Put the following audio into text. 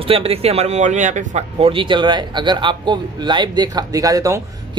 दोस्तों यहाँ पे देखिए हमारे मोबाइल में यहाँ पे 4G चल रहा है। अगर आपको लाइव दिखा देता हूँ कि।